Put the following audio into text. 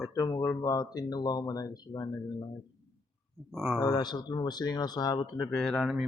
ഏറ്റവും മുകൾ ഭാഗത്ത് ഇന്നല്ലാഹു മലായികത്തുഹു നബി. അതുപോലെ അഷ്റഫുൽ മുബശ്ശിരീങ്ങളെ സ്വഹാബത്തിന്റെ പേരാണ്.